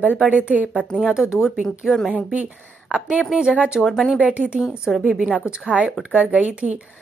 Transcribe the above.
बल पड़े थे। पत्नियां तो दूर, पिंकी और महक भी अपनी अपनी जगह चोर बनी बैठी थीं। सुरभि बिना कुछ खाए उठकर गई थी।